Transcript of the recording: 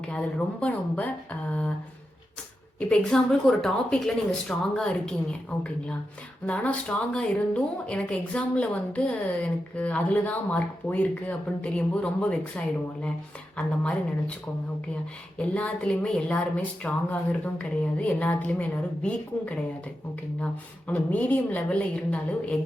Okay, அதில் ரொம்ப ரொம்ப இப்போ எக்ஸாம்பிளுக்கு ஒரு டாப்பிக்கில் நீங்கள் ஸ்ட்ராங்காக இருக்கீங்க, ஓகேங்களா? அந்த ஆனால் ஸ்ட்ராங்காக இருந்தும் எனக்கு எக்ஸாமில் வந்து எனக்கு அதில் தான் மார்க் போயிருக்கு அப்படின்னு தெரியும்போது ரொம்ப வெக்ஸ் ஆகிடுவோம்ல, அந்த மாதிரி நினச்சிக்கோங்க. ஓகே, எல்லாத்துலேயுமே எல்லாருமே ஸ்ட்ராங் ஆகிறதும் கிடையாது, எல்லாத்துலேயுமே எல்லோரும் வீக்கும் கிடையாது, ஓகேங்களா? அந்த மீடியம் லெவலில் இருந்தாலும்.